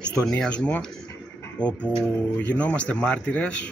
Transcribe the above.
Στον Ιασμό, όπου γινόμαστε μάρτυρες.